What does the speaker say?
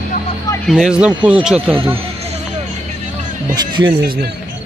Не знам ко значи таа дума. Баш ке не знам.